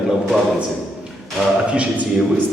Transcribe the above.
На обкладинці афіші цієї виставки.